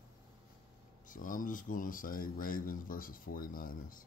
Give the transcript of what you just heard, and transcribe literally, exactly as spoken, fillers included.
So I'm just gonna say Ravens versus forty-niners.